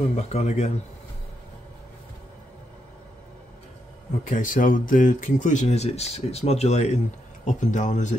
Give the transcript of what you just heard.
Going back on again. Okay, so the conclusion is it's modulating up and down as it